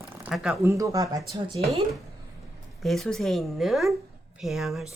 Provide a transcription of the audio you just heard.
아까 온도가 맞춰진 내솥에 있는 배양할 수